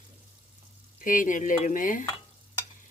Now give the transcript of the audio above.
Peynirlerimi.